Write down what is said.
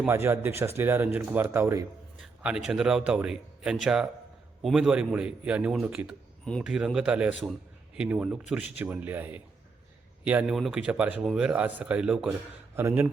माजी अध्यक्ष असलेल्या रंजनकुमार तावरे आणि चंद्रराव तावरे यांच्या उमेदवारीमुळे या निवडणुकीत मोठी रंगत आली असून ही निवडणूक चुरशीची बनली आहे. या निवडणुकीच्या पार्श्वभूमीवर आज सकाळी लवकर रंजन.